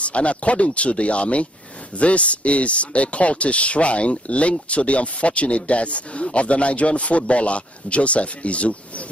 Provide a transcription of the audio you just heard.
And according to the army, this is a cultist shrine linked to the unfortunate death of the Nigerian footballer Joseph Izu.